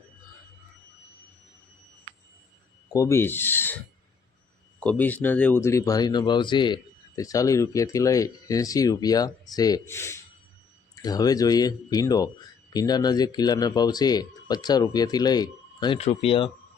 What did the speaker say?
કોબીજના જે ઉધડી ભારીના ભાવ છે તે 40 રૂપિયાથી લઈ 80 રૂપિયા છે. હવે જોઈએ ભીંડો. ભીંડાના જે કિલ્લાના ભાવ છે 50 રૂપિયાથી લઈ 60 રૂપિયા.